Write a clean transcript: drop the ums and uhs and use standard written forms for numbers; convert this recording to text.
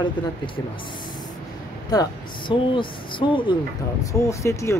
るくなってきてます。ただ、層雲か層積雲。